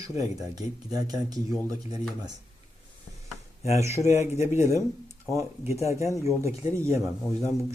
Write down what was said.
Şuraya gider. Giderken ki yoldakileri yemez. Yani şuraya gidebilirim ama giderken yoldakileri yiyemem. O yüzden bu.